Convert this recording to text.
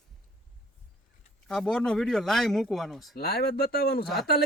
આ બોરનો video live મૂકવાનો છે. લાઈવ જ બતાવવાનું છે. અત્યારે.